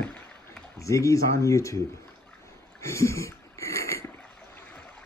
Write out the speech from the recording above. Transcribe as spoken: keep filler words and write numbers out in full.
Ziggy's on YouTube.